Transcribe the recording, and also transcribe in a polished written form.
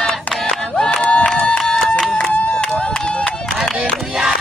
Seigneur Jésus, Papa, Alléluia.